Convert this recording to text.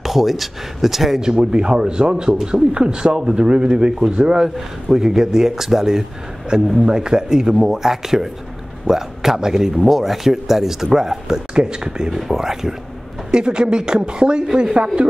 Point, the tangent would be horizontal. So we could solve the derivative equals 0. We could get the x value and make that even more accurate. Well, can't make it even more accurate, that is the graph, but sketch could be a bit more accurate. If it can be completely factorized,